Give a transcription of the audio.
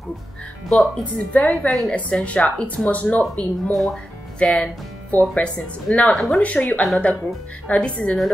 Group. But it is very, very essential. It must not be more than 4 persons. Now I'm going to show you another group. Now this is another